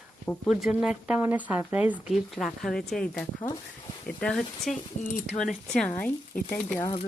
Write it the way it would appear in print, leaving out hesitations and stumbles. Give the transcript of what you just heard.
অপুর জন্য একটা মানে সারপ্রাইজ গিফট রাখা হয়েছে। এই দেখো, এটা হচ্ছে ইট মানে চাই, এটাই দেওয়া হবে।